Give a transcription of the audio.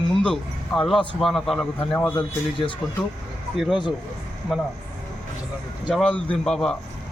ముందు అల్లా సుబానా తాలాకు ధన్యవాదాలు తెలియజేసుకుంటూ ఈరోజు మన జలాలుద్దీన్ బాబా